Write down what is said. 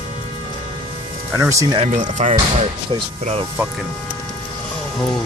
I never seen the ambulance, a fire place put out a fucking. Holy.